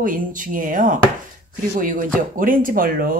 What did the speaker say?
있는 중이에요. 그리고 이거 이제 오렌지 멀로.